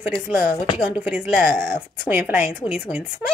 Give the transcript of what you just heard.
For this love? What you gonna do for this love? Twin flame, 20 twin.